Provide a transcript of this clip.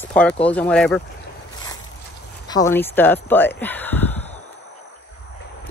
Particles and whatever, polleny stuff, but.